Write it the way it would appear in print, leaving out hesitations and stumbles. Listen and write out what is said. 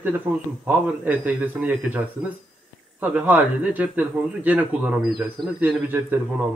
Telefonunuzun power entegresini yakacaksınız. Tabi haliyle cep telefonunuzu gene kullanamayacaksınız. Yeni bir cep telefonu almanız.